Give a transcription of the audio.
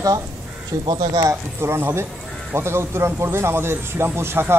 সেই পতাকা উত্তোলন হবে। পতাকা উত্তোলন করবেন আমাদের শ্রীরামপুর শাখা।